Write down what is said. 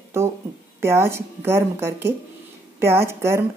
तो प्याज गर्म करके, प्याज गर्म।